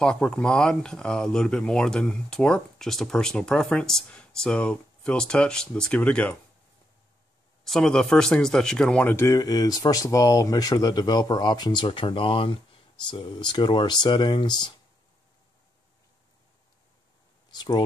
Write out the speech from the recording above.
ClockworkMod a little bit more than TWRP, just a personal preference. So Philz Touch, let's give it a go. Some of the first things that you're going to want to do is, first of all, make sure that developer options are turned on. So let's go to our settings, scroll